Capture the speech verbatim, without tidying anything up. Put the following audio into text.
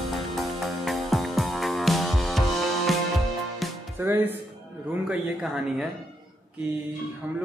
So guys, room का ये कहानी है कि हम लोग।